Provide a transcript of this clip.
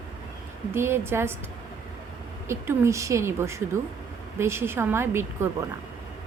দিয়ে জাস্ট একটু মিশিয়ে নিব শুধু, বেশি সময় বিট করব না।